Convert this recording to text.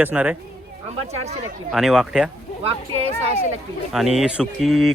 असणार आहे? आंबा 400 ला किलो. आणि वाकट्या? वाकटी आहे 600 ला किलो. आणि सुकी.